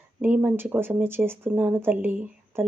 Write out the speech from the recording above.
నీ మంచి కోసమే చేస్తున్నాను తల్లి.